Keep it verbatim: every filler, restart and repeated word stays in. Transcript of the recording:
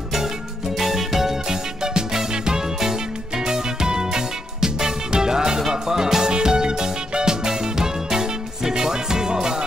Cuidado, rapaz. Você pode se enrolar.